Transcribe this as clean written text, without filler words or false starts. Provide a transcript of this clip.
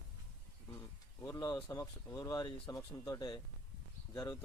ఊర్లో ఊరువారి సమక్షంతో జరుగుతుంది.